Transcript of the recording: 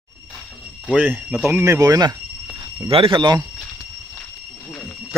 Koi, natong ni boi na. Gari khat long.